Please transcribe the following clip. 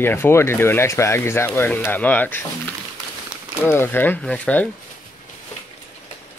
You can afford to do a next bag because that wasn't that much. Okay, next bag.